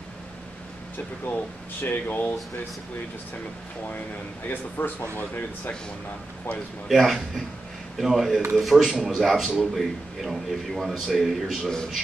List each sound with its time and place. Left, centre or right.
1.2 s speech: left
4.5 s speech: left
6.9 s a man's voice: centre